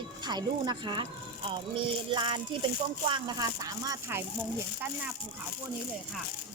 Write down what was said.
ถ่ายรูปนะคะ มีลานที่เป็นกว้างๆนะคะ สามารถถ่ายมองเห็นด้านหน้าภูเขาพวกนี้เลยค่ะ